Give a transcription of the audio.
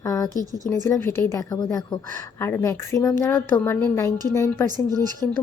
কী কী কিনেছিলাম সেটাই দেখাবো। দেখো, আর ম্যাক্সিমাম জানো তো মানে 99% জিনিস কিন্তু।